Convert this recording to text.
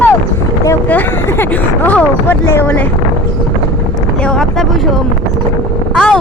เร็วเกิน โอ้โหโคตรเร็วเลย เร็วครับท่านผู้ชม เอ้า